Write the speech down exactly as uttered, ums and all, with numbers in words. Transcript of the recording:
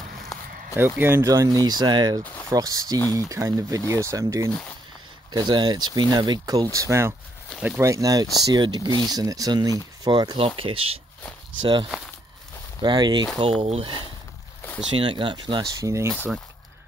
I hope you're enjoying these uh, frosty kind of videos I'm doing, because uh, it's been a big cold spell. Like right now it's zero degrees and it's only four o'clock-ish. So, very cold. It's been like that for the last few days. Like.